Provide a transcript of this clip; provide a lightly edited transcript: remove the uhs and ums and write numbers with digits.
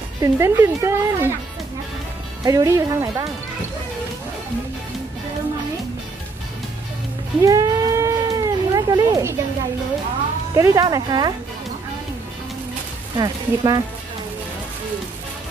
ตื่นเต้นตื่นเต้น ไปดูดิอยู่ทางไหนบ้าง เย้ มีไหมเกลลี่ ยังใหญ่เลย เกลลี่จะเอาไหนคะ อ่ะ หยิบมา